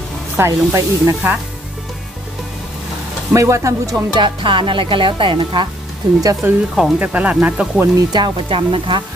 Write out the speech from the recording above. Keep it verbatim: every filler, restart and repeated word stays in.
ใส่ลงไปอีกนะคะ ไม่ว่าท่านผู้ชมจะทานอะไรก็แล้วแต่นะคะ ถึงจะซื้อของจากตลาดนัดก็ควรมีเจ้าประจำนะคะ